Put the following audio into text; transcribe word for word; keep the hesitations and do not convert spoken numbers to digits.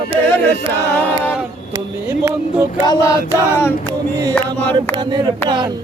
পেরেশান। তুমি বন্ধু কালা চান, তুমি আমার প্রাণের প্রাণ।